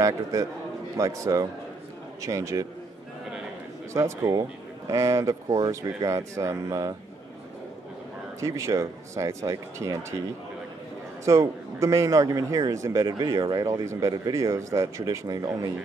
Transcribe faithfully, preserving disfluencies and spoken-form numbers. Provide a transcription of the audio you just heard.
Interact with it like so, change it. So that's cool. And of course we've got some uh, T V show sites like T N T. So the main argument here is embedded video, right? All these embedded videos that traditionally only